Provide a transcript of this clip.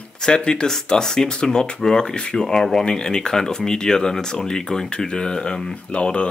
Sadly, this does seems to not work if you are running any kind of media, then it's only going to the louder.